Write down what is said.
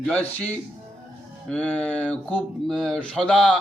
জয়শ্রী খুব সদা।